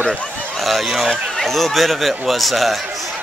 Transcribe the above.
You know, a little bit of it was.